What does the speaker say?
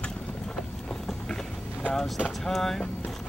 Now's the time.